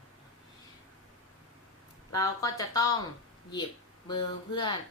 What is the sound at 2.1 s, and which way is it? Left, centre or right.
Speech, centre.